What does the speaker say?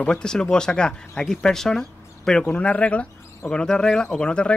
Pues este se lo puedo sacar a X personas, pero con una regla, o con otra regla, o con otra regla.